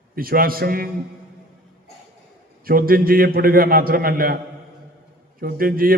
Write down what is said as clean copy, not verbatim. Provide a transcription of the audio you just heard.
വിശ്വാസം ചോദ്യം ചെയ്യപ്പെടുക മാത്രമല്ല, ചോദ്യം ചെയ്യ.